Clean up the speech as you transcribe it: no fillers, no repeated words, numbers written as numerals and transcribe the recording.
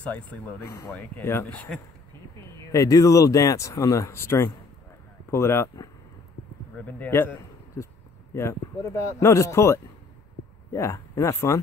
Precisely loading blank ammunition. Hey, do the little dance on the string. Pull it out. Ribbon dance it? Just, yeah. What about? No, just pull it. Yeah, isn't that fun?